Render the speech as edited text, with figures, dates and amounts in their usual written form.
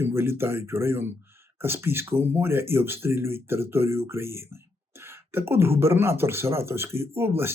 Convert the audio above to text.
Вилітають в район Каспійського моря і обстрілюють територію України. Так от, губернатор Саратовської області.